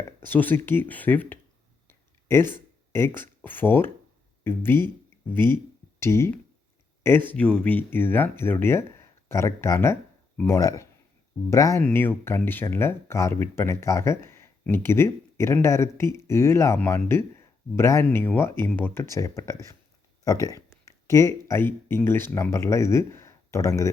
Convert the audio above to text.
Suzuki Swift SX4 VVT SUV, இதுதான் இதனுடைய கரெக்டான model. Brand new கண்டிஷனில் கார் விற்பனைக்காக நிற்கிது. 2007ஆம் ஆண்டு பிராண்ட் நியூவாக இம்போர்ட்டட் செய்யப்பட்டது. Okay, KI English நம்பரில் இது தொடங்குது.